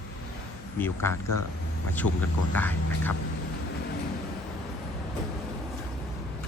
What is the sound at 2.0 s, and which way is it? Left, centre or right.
Speech, left.